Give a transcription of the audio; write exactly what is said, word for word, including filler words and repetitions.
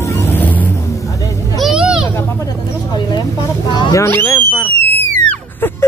Gak apa-apa, datangnya suka dilempar, Pak. Jangan dilempar.